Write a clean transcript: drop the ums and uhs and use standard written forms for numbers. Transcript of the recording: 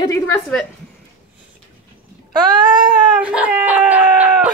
Had to eat the rest of it. Oh no!